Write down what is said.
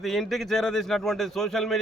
ఇంటికి చేరదీసినటువంటి social media.